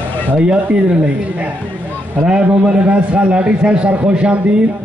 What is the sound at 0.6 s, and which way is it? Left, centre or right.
Speech, right.